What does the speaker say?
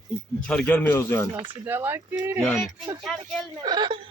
İnkar gelmiyoruz yani. Nasıl de ki? Yani. İnkar gelmiyor.